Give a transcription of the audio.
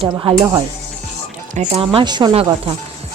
ভালো হয়, এটা আমার শোনা কথা।